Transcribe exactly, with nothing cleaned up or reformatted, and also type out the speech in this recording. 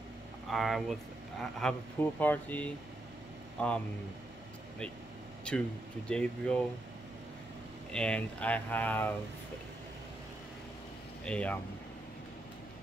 I was I have a pool party, um, like two two days ago, and I have a um.